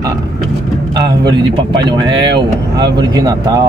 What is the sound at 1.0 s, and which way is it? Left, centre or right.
Speech, right.